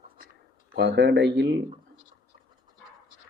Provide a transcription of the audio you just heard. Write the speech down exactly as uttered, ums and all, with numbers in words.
பகடையில்.